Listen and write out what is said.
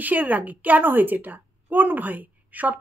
কিসের রাগে, কেন হয়েছে এটা, কোন ভয়ে, সবটা।